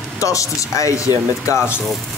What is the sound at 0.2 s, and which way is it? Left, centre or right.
Speech, left.